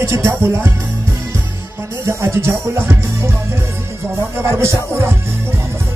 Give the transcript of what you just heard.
Ichidhabhula maneja achijabula kumaperezi inzwa vamwe vari kushaura.